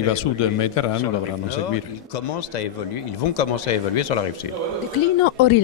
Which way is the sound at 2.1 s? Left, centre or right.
Left.